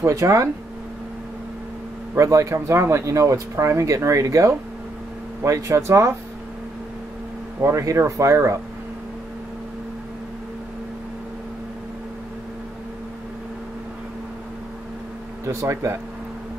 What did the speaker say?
Switch on. Red light comes on, letting you know it's priming, getting ready to go. Light shuts off. Water heater will fire up. Just like that.